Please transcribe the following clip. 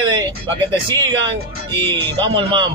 Para que te sigan y vamos al mambo.